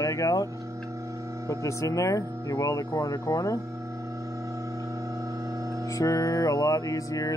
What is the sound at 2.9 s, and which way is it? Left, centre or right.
Music, left.